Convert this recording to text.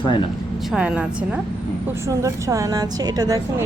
6 আনা। 6 আনা আছে না? খুব সুন্দর 6 আনা আছে। এটা দেখেন।